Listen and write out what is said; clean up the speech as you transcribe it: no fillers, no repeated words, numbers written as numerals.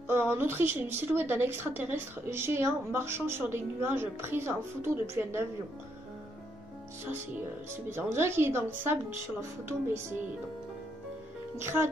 En Autriche, une silhouette d'un extraterrestre géant marchant sur des nuages prise en photo depuis un avion. Ça, c'est bizarre. On dirait qu'il est dans le sable sur la photo, mais c'est... Non. Une créature.